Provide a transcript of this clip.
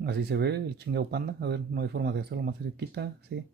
Así se ve el chingao panda. A ver, no hay forma de hacerlo más cerquita, sí.